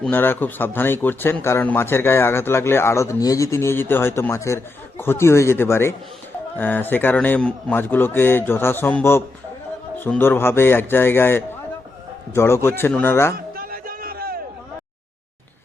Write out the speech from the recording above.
ওনারা খুব সাবধানেই করছেন, কারণ মাছের গায়ে আঘাত লাগলে আড়ত নিয়ে যেতে নিয়ে যেতে হয়তো মাছের ক্ষতি হয়ে যেতে পারে। সে কারণে মাছগুলোকে যথাসম্ভব সুন্দরভাবে এক জায়গায় জড়ো করছেন ওনারা।